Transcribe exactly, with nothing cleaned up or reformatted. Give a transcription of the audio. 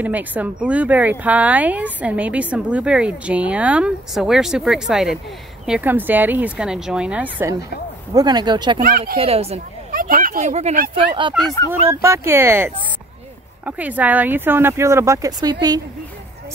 To make some blueberry pies and maybe some blueberry jam. So we're super excited. Here comes Daddy. He's gonna join us, and we're gonna go check on all the kiddos, and hopefully we're gonna fill up these little buckets. Okay, Zyla, are you filling up your little bucket, sweet pea?